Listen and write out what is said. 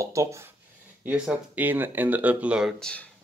Top. Hier staat 1 in de upload.